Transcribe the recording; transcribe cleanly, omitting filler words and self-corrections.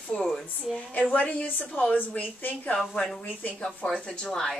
Foods. Yeah. And what do you suppose we think of when we think of 4th of July?